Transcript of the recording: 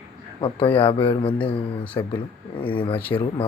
మొత్తం 57 మంది సభ్యులు. ఇది మా చెరువు. మా.